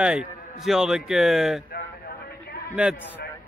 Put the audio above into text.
Dus die had ik net.